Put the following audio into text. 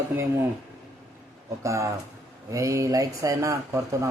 మేము ఒక 1000 లైక్స్ అయినా కోరుతున్నాం.